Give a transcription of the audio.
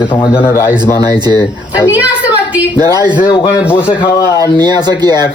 তোমার জন্য রাইস বানাইছে। তা নিয়ে আসতে পারতি। রাইস ওখানে বসে খাওয়া আর নিয়ে আসা কি এক?